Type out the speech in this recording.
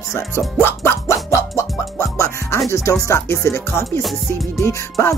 Slap, slap. Wah, wah, wah, wah, wah, wah, wah, wah. I just don't stop. Is it a coffee? Is it CBD? By